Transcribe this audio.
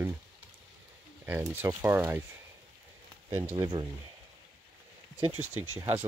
And so far I've been delivering. It's interesting, she has a